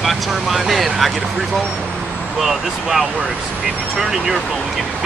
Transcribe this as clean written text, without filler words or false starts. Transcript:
If I turn mine in, I get a free phone? Well, this is how it works. If you turn in your phone, we give you